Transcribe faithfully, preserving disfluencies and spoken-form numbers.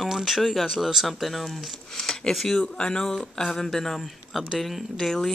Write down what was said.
I want to show you guys a little something. Um, if you, I know I haven't been um updating daily.